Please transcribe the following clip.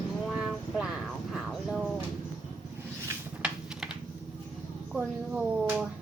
ว่างเปล่าขาวโล่ง คุณครู